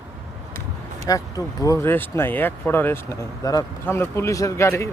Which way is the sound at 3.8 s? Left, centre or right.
Left.